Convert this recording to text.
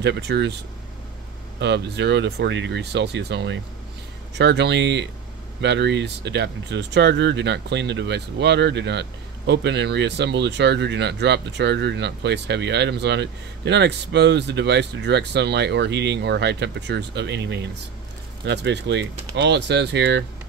Temperatures of 0 to 40 degrees Celsius only. Charge only batteries adapted to this charger. Do not clean the device with water. Do not open and reassemble the charger. Do not drop the charger. Do not place heavy items on it. Do not expose the device to direct sunlight or heating or high temperatures of any means. And that's basically all it says here.